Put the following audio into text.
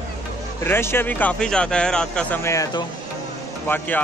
Rush अभी काफ़ी ज़्यादा है, रात का समय है तो। बाकी।